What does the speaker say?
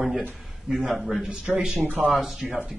You have registration costs, you have to